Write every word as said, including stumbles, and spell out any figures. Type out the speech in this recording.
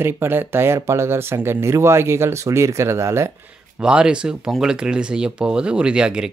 திரைப்பட தயாரிப்பாளர் சங்க நிர்வாகிகள் சொல்லியிருக்கிறதால வாரிசு பொங்கலுக்கு ரிலீஸ் செய்ய போவது உறுதியாகி இருக்கு.